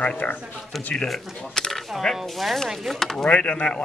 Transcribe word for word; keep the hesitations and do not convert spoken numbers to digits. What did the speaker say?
Right there, since you did it. Okay. Uh, where? Right here? Right in that line.